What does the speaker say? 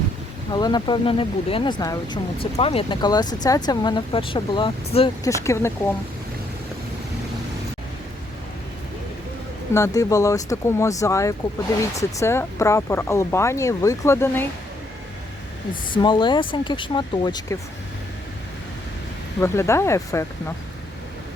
Але, напевно, не буду. Я не знаю, чому це пам'ятник, але асоціація в мене вперше була з кишківником. Надибала ось таку мозаїку. Подивіться, це прапор Албанії, викладений з малесеньких шматочків. Виглядає ефектно.